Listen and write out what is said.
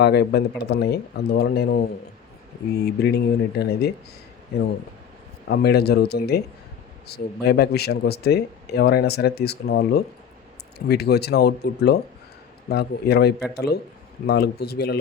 బాగా ఇబ్బంది పడుతున్నాయి. అందువల్ల నేను ఈ బ్రీడింగ్ యూనిట్ అనేది నేను అమ్మేయడం జరుగుతుంది. సో బైబ్యాక్ విషయానికి వస్తే ఎవరైనా సరే తీసుకున్న వాళ్ళు వీటికి వచ్చిన అవుట్పుట్లో నాకు 20 పెట్టలు, 4 పుంజు పిల్లలు.